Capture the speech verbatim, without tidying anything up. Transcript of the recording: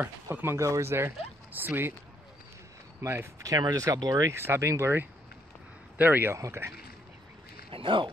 Pokemon Goers there. Sweet. My camera just got blurry. Stop being blurry. There we go. Okay. I know.